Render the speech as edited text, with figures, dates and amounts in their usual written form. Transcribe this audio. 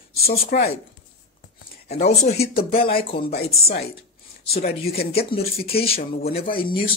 Subscribe and also hit the bell icon by its side so that you can get notification whenever a new